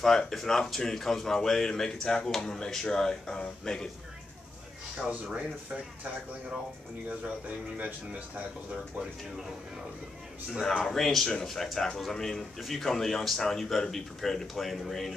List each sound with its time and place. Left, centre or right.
0.0 s speech: centre
4.9 s speech: right
7.1 s speech: right
10.9 s speech: centre